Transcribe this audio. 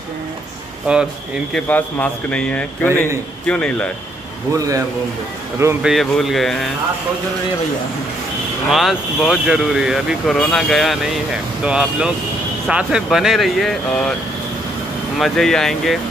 और इनके पास मास्क नहीं है। क्यों नहीं लाए? भूल गए हम रूम पे। रूम पे ये भूल गए हैं। मास्क बहुत जरूरी है भैया, मास्क बहुत ज़रूरी है। अभी कोरोना गया नहीं है, तो आप लोग साथ में बने रहिए और मज़े ही आएंगे।